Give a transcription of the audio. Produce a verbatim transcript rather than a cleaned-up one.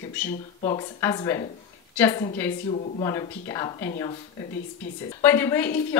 Description box as well, just in case you want to pick up any of these pieces. By the way, if you